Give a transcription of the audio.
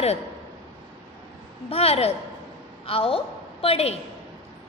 भारत, आओ पढ़े।